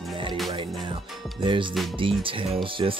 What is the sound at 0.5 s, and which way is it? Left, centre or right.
Music, centre.